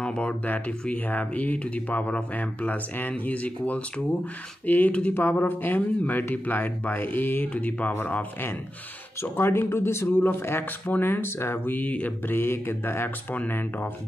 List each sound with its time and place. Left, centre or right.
0.0 s speech: centre
9.2 s speech: left
12.3 s speech: left